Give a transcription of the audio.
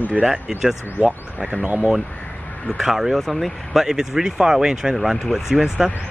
Do that, it just walk like a normal Lucario or something. But if it's really far away and trying to run towards you and stuff,